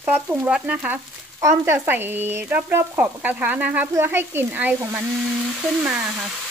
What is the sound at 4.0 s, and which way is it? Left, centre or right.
Speech, right.